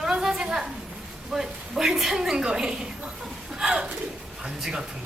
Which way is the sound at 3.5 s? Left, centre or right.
Centre.